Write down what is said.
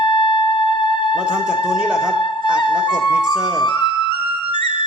เราทำจากตัวนี้แหละครับ อัดแล้วกดมิกเซอร์